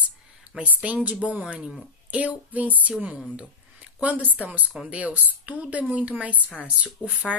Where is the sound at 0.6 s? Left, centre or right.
Right.